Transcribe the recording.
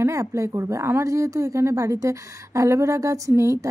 Apply করবে। আমার যেহেতু এখানে বাড়িতে অ্যালোভেরা গাছ নেই, তাই।